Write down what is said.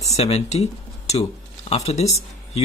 72. After this,